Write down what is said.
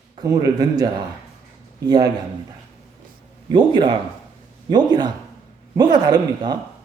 그물을 던져라 이야기합니다. 여기랑 여기랑 뭐가 다릅니까?